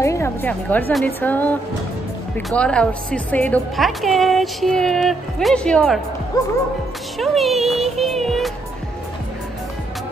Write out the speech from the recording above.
है, अब चाहिँ हामी घर जानेछ। We got our Shiseido package here. Where's your? Show me here.